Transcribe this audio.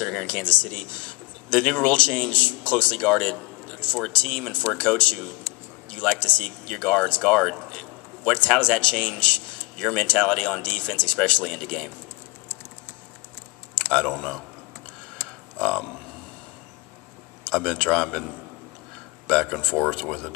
Here in Kansas City. The new rule change, closely guarded, for a team and for a coach who you like to see your guards guard, how does that change your mentality on defense, especially into game? I don't know. I've been trying, been back and forth with it.